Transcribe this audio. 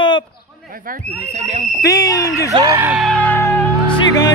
Vai, Arthur, recebeu. Fim de jogo. Gigante.